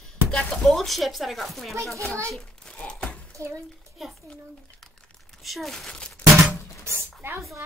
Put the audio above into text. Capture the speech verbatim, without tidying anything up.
Got the old chips that I got from Amazon. Wait, Kaylin. Kaylin, can Yeah. I stand on the Sure. That was loud.